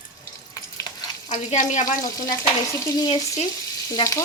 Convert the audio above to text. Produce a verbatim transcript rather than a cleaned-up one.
আজকে আমি আবার নতুন একটা রেসিপি নিয়ে এসেছি, দেখো।